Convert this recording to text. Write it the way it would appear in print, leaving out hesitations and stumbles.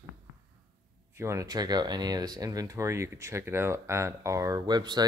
If you want to check out any of this inventory, you could check it out at our website.